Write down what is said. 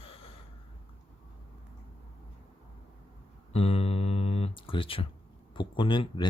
그렇죠. 복고는.